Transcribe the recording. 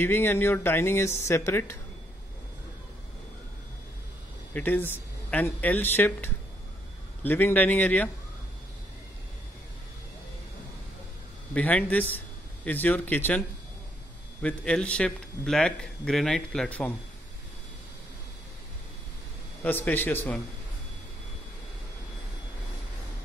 Living and your dining is separate. It is an L-shaped living dining area. Behind this is your kitchen with L-shaped black granite platform, a spacious one.